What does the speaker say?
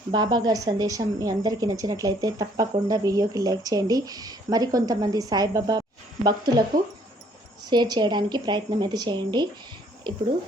బాబా గారి సందేశం మీ అందరికీ నచ్చినట్లయితే తప్పకుండా వీడియోకి లైక్ చేయండి. మరికొంతమంది సాయిబాబా భక్తులకు షేర్ చేయడానికి ప్రయత్నం అయితే చేయండి. ఇప్పుడు.